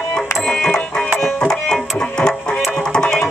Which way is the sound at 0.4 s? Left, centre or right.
Centre.